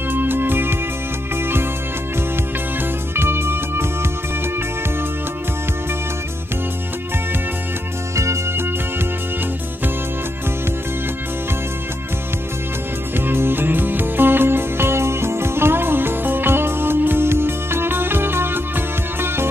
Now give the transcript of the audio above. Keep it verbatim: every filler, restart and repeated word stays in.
(no speech)